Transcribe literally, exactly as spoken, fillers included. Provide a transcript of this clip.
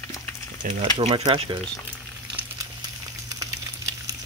And that's where my trash goes.